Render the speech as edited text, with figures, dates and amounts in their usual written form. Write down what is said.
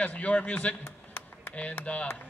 Guys enjoy our music, and.